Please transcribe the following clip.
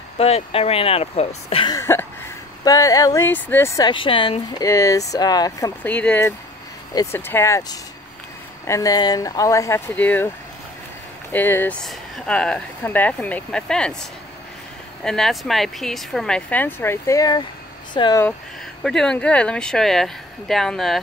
But I ran out of posts. But at least this section is completed. It's attached. And then all I have to do is come back and make my fence. And that's my piece for my fence right there. So we're doing good. Let me show you down the